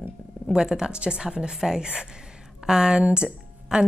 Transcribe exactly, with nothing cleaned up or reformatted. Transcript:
whether that's just having a faith. And, and